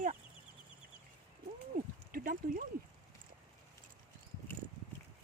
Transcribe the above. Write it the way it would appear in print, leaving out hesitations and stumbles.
อู้จุดดำตัวใหญ่